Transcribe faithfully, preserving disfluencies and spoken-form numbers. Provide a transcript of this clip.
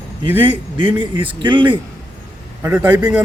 ఇది దీని ఈ స్కిల్ని అంటే టైపింగ్.